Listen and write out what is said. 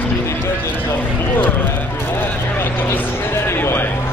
Because it's a blur after that, you're not going to see it anyway.